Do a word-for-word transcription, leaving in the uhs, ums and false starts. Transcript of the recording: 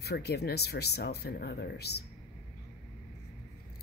Forgiveness for self and others.